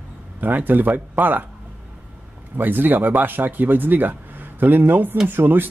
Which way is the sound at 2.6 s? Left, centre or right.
Right.